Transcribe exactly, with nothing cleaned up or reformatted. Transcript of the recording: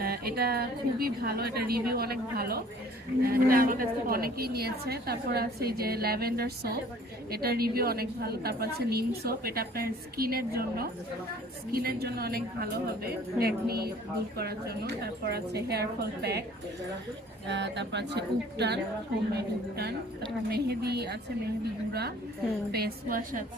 এটা খুবই ভালো, এটা রিভিউ অনেক ভালো, এটা আমার কাছ থেকে অনেকেই নিয়েছে। তারপর আছে এই যে ল্যাভেন্ডার সোপ, এটা রিভিউ অনেক ভালো। তারপর আছে নিম সোপ, এটা আপনার স্কিনের জন্য স্কিনের জন্য অনেক ভালো হবে, একনি দূর করার জন্য। তারপর আছে hair fall pack, তারপর আছে উপটান, হোমমেড উপটান, তারপর মেহেদি আছে, মেহেদি গুঁড়া, ফেস ওয়াশ আছে।